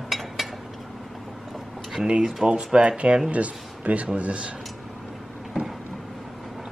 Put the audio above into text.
And these bolts back in, just basically just.